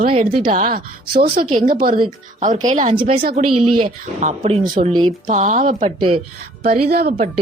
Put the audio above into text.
ரூபாய் எடுத்துக்கிட்டா சோசோக்கு எங்க போறது, அவர் கையில 5 பைசா கூட இல்லையே அப்படின்னு சொல்லி பாவப்பட்டு பரிதாபப்பட்டு.